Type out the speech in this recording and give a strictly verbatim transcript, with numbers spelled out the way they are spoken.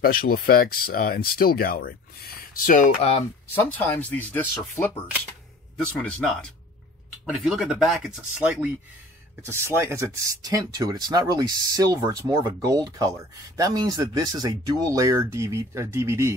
Special effects, uh, and still gallery. So um, sometimes these discs are flippers. This one is not. But if you look at the back, it's a slightly, it's a slight, has a tint to it. It's not really silver. It's more of a gold color. That means that this is a dual layer D V D.